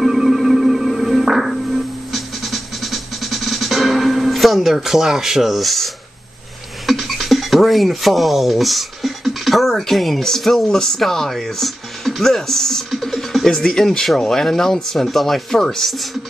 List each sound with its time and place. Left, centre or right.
0.0 s music: centre
6.9 s speech: centre
13.0 s music: centre
13.5 s speech: centre